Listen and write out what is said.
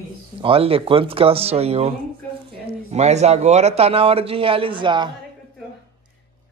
Olha quanto que ela sonhou. Nunca realizei. Mas agora tá na hora de realizar. Agora que eu tô.